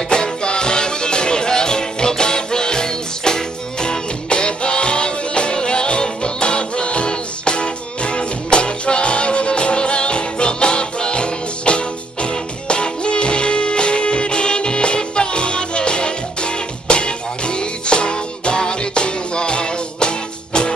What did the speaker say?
Get by with a little help from my friends. Get by with a little help from my friends. Gonna try with a little help from my friends. You need anybody? I need somebody to love.